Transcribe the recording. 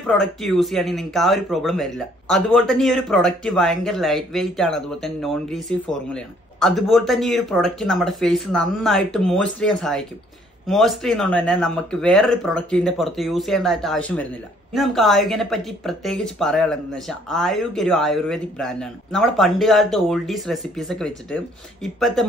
Product use ചെയ്യുകയാണെങ്കിൽ നിങ്ങൾക്ക് ആ ഒരു പ്രോബ്ലം വരില്ല. അതുപോലെ തന്നെ ഈ ഒരു പ്രൊഡക്റ്റ് ഭയങ്കര ലൈറ്റ് വെയിറ്റ് ആണ്. അതുപോലെ തന്നെ നോൺ ഗ്രീസി ഫോർമുലയാണ്. അതുപോലെ തന്നെ ഈ ഒരു പ്രൊഡക്റ്റ് നമ്മുടെ ഫേസ് നന്നായിട്ട് മോയ്സ്ചർ ചെയ്യാൻ സഹായിക്കും. മോയ്സ്ചർ ചെയ്യുന്നതുകൊണ്ട് തന്നെ നമുക്ക് വേറൊരു പ്രൊഡക്റ്റിന്റെ പുറത്ത് യൂസ് ചെയ്യേണ്ടതായിട്ട് ആവശ്യം വരുന്നില്ല. ഇനി നമുക്ക് ആയുഗനെ പറ്റി പ്രത്യേകിച്ച് പറയാനുള്ളത് എന്താണെന്ന് വെച്ചാൽ ആയുഗ് ഒരു ആയുർവേദിക് ബ്രാൻഡാണ്. നമ്മുടെ പണ്ട് കാലത്ത് ഓൾഡീസ് റെസിപ്പീസ് ഒക്കെ വെച്ചിട്ട് ഇപ്പോഴത്തെ